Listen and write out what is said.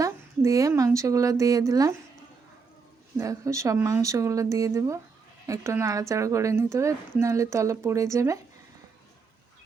দিয়ে মাংসগুলো দিয়ে দিলাম। দেখো সব মাংসগুলো দিয়ে দেবো, একটু নাড়াচাড়া করে নিতে হবে, নাহলে তলা পড়ে যাবে।